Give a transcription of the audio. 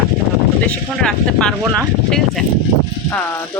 রাখতে হবে, তো বেশিক্ষণ রাখতে পারবো না, ঠিক আছে। তো।